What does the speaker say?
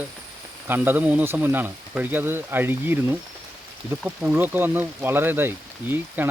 കണ്ടത് 3 ദിവസം മുന്നാണ്. അപ്പോഴേക്കത് അഴുകിയിരുന്നു. ഇതിപ്പോൾ പുഴുവൊക്കെ വന്ന് വളരെ ഇതായി. ഈ കിണർ.